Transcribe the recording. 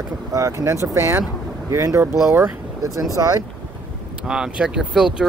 condenser fan, your indoor blower that's inside. Check your filter.